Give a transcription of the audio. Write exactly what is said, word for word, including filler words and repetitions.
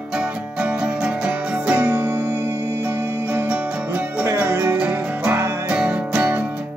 See the prairie climb.